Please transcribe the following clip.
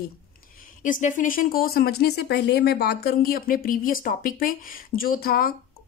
इस डेफिनेशन को समझने से पहले मैं बात करूंगी अपने प्रीवियस टॉपिक पे जो था।